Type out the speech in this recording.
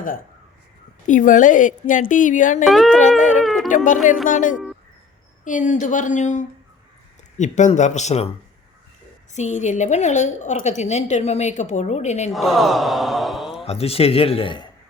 ഇവളെ ഞാൻ TV കാണുന്നതിന് ഇത്ര നേരം കുറ്റം പറഞ്ഞിരുന്നാണ്. എന്തു പറഞ്ഞു? ഇപ്പം എന്താ പ്രശ്നം? സീരിയലിലെ പെണ്ണുകള് ഉറക്കത്തിൽ നിന്ന് എനിക്ക് വരുമ്പോൾ മേക്കപ്പോട് കൂടി എനിക്ക്. അത് ശരിയല്ലേ?